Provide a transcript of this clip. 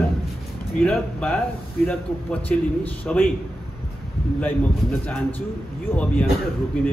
पीडक वा पीडकको पक्ष लिने सबैलाई म भन्न चाहन्छु, यो अभियान त रोकिँदैन।